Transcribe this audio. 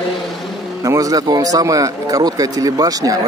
На мой взгляд, по-моему, самая короткая телебашня.